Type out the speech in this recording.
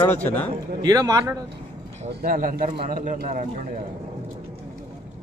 ఈడ మాట్లాడవచ్చు. వద్దు, వాళ్ళందరూ మనోళ్ళు ఉన్నారు అంటుండే కదా.